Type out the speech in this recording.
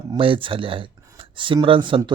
मयत झाले आहेत. सिमरन संतोष.